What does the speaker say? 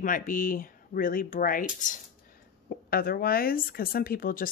Might be really bright otherwise, because some people just